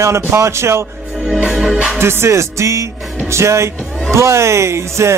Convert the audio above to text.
And Poncho. This is DJ Blaze.